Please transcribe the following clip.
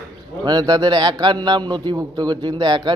মানে তাদের একার নাম নথিভুক্ত করছে, কিন্তু একার।